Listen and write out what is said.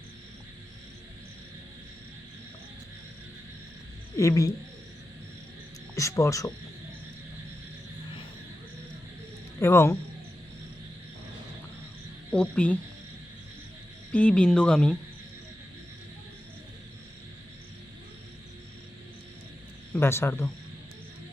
AB স্পর্শক এবং ওপি P বিন্দুগামী ব্যাসার্ধ।